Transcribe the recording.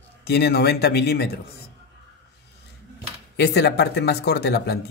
Tiene 90 milímetros. Esta es la parte más corta de la plantilla.